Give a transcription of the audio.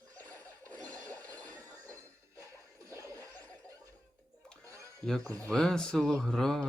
Як весело грати.